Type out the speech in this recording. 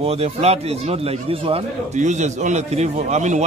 For the flat is not like this one. It uses only three, I mean.